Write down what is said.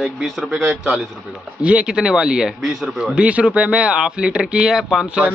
एक 20 रुपए का, एक 40 रुपए का। ये कितने वाली है? 20 रुपए वाली। 20 रुपए में हाफ लीटर की है, 500